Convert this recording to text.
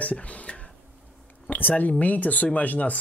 Se alimente a sua imaginação.